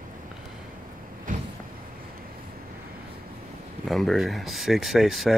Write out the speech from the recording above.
Number 687.